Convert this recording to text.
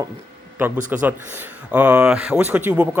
Так би сказати. Ось хотів би показати.